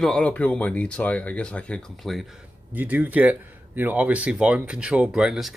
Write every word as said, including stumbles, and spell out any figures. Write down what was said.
You know, other people might need, so I, I guess I can't complain. You do get, you know, obviously volume control, brightness.